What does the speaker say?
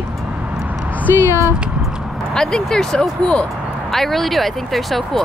See ya. I think they're so cool. I really do. I think they're so cool.